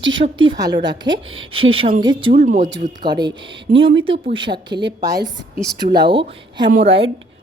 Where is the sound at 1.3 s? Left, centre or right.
Right.